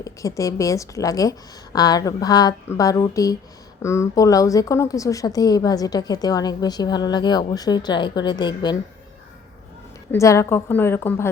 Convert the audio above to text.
খেতে বেস্ট লাগে। আর ভাত বা রুটি, পোলাও যে কোনো কিছুর সাথে এই ভাজিটা খেতে অনেক বেশি ভালো লাগে। অবশ্যই ট্রাই করে দেখবেন। যারা কখনো এরকম।